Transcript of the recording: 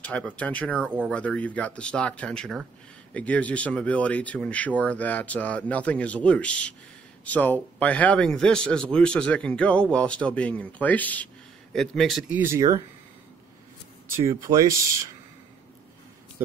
Type of tensioner or whether you've got the stock tensioner. It gives you some ability to ensure that nothing is loose. So by having this as loose as it can go while still being in place, it makes it easier to place the